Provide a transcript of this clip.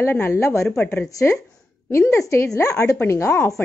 நல்லா வறுபட்டுருச்சு. இந்த ஸ்டேஜில் அடுப்பை நீங்கள் ஆஃப்.